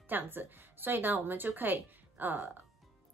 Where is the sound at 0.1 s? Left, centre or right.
Right.